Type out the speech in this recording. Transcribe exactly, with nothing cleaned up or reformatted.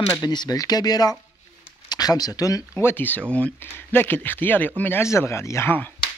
أما بالنسبة للكبيرة خمسة وتسعون. لكن الاختيار يا أمي العزة الغالية. ها.